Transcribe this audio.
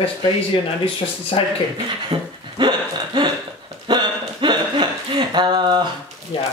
Vespasian and his trusty sidekick. Hello. Yeah.